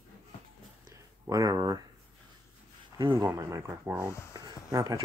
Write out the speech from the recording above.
Whatever. I'm gonna go on my Minecraft world. Now, Patrick.